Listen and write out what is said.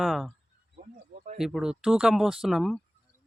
ఇప్పుడు తూకం పోస్తున్నాం.